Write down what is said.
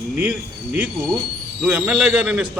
నీకు నువ్వు ఎమ్మెల్యేగా నేను.